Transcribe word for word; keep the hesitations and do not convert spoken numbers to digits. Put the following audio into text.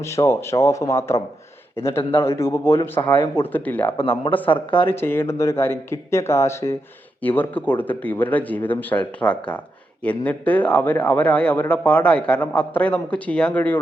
Show show off മാത്രം. എന്നിട്ട് എന്താണ്, ഒരു രൂപ പോലും സഹായം കൊടുത്തിട്ടില്ല. അപ്പം നമ്മുടെ സർക്കാർ ചെയ്യേണ്ടുന്ന ഒരു കാര്യം, കിട്ടിയ കാശ് ഇവർക്ക് കൊടുത്തിട്ട് ഇവരുടെ ജീവിതം ഷെൽട്ടറാക്കുക. എന്നിട്ട് അവർ അവരായി അവരുടെ പാടായി. കാരണം അത്രേ നമുക്ക് ചെയ്യാൻ കഴിയുള്ളൂ.